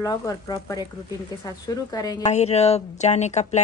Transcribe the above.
Vlog और proper एक routine के साथ शुरू करेंगे। बाहर जाने का प्लान।